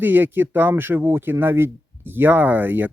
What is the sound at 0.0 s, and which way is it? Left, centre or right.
Speech, right.